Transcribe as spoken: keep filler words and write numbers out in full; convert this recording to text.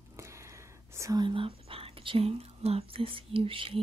So I love the packaging, love this U shape.